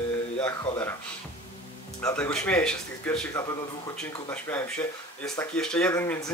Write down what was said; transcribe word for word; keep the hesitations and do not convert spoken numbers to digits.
Jak cholera. Dlatego śmieję się z tych pierwszych na pewno dwóch odcinków, naśmiałem się. Jest taki jeszcze jeden między